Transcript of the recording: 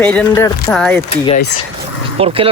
പെരന്റെ അടുത്തായെത്തി guys. പൊറക്കൽ.